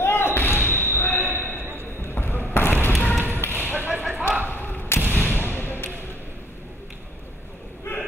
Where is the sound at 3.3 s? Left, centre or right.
Left.